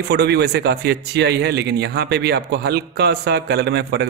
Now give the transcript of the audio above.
photo भी वैसे काफ़ी अच्छी आई है, लेकिन यहाँ पे भी आपको हल्का सा कलर में फ़र्क